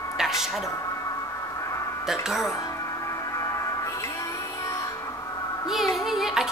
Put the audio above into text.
That shadow. The girl. Yeah. I